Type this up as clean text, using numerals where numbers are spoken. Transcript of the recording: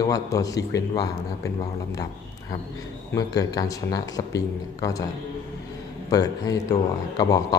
ว่าตัว sequence valve นะครับเป็นวาล์วลำดับนะครับ เมื่อเกิดการชนะสปริงเนี่ยก็จะ เปิดให้ตัวกระบอกต่อ